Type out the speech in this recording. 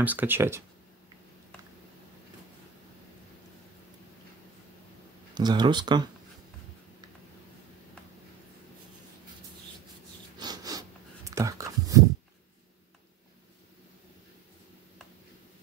Скачать. Загрузка. Так.